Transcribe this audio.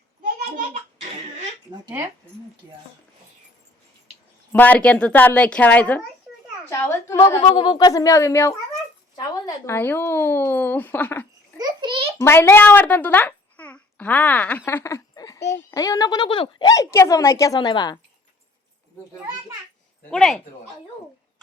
बारक्यांचं चाललंय खेळायचं. चावल. बघू बघू बघू कसं म्याव आहे, म्याव. चावल. आयो बाई, लय आवडतं ना तुला? हा. अयो, नको नको नको. ए, केसव नाही, केसव नाही बा. कुठे?